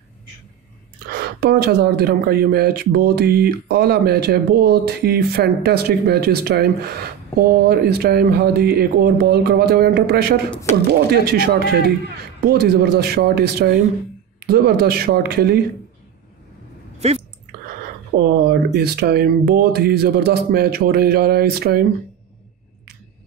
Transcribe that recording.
5000 दिरहम का ये मैच बहुत ही आला मैच है, बहुत ही फैंटास्टिक मैच इस टाइम। और इस टाइम हादी एक और बॉल करवाते हुए अंडर प्रेशर और बहुत ही अच्छी शॉट खेली, बहुत ही ज़बरदस्त शॉट इस टाइम, ज़बरदस्त शॉट खेली। और इस टाइम बहुत ही ज़बरदस्त मैच होने जा रहा है इस टाइम।